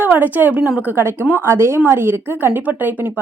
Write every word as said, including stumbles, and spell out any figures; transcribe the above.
வடிச்சா எப்படி நம்மளுக்கு கிடைக்குமோ அதே மாதிரி இருக்குது. கண்டிப்பாக ட்ரை பண்ணி.